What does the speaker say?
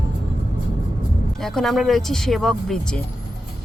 এখন আমরা রয়েছি সেবক ব্রিজে।